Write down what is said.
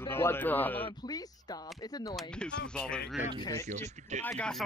What the? Please stop. It's annoying. This is all a ruse. Thank you, thank you. Just to get I got.